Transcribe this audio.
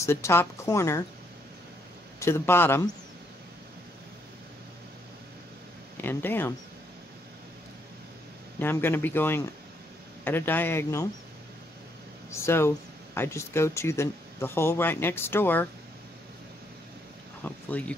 The top corner to the bottom and down. Now I'm going to be going at a diagonal, so I just go to the hole right next door. Hopefully you